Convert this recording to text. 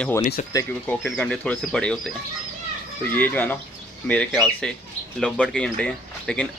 हो नहीं सकते क्योंकि कॉकटेल के अंडे थोड़े से बड़े होते हैं। तो ये जो है ना मेरे ख्याल से लव बर्ड के अंडे हैं, लेकिन।